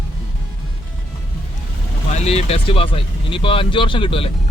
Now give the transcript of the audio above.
Finally test പാസ്സായി. ഇനിയിപ്പോൾ 5 വർഷം കിട്ടുമല്ലേ?